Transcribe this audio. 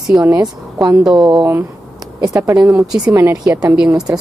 Cuando está perdiendo muchísima energía también nuestras.